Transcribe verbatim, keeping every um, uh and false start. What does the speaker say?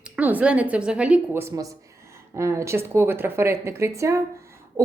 Ну, зелений — це взагалі космос. Е, Часткове трафаретне криття.